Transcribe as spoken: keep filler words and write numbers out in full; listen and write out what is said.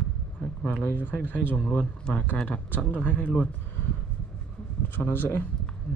Khách và lấy cho khách khách dùng luôn và cài đặt sẵn cho khách khách luôn cho nó dễ.